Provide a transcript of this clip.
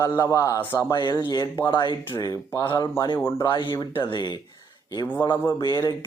அல்லவா சமையல் ஏற்பாடாயிற்று. பகல் மணி 1 ஆகிவிட்டது. இவ்வளவு பேருக்கு.